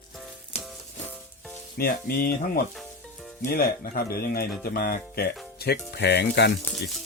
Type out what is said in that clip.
เนี่ยมีทั้งหมด นี้แหละนะครับ เดี๋ยวยังไงเดี๋ยวจะมาแกะเช็คแผงกันอีก